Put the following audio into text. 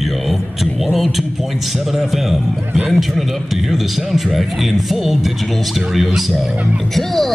To 102.7 FM. Then turn it up to hear the soundtrack in full digital stereo sound. Cool.